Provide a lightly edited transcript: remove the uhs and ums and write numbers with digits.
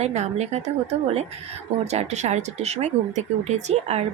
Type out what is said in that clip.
নাম লেখাতে হতো বলে ভোর 4টে 4:30-র সময় ঘুম থেকে উঠেছি। আর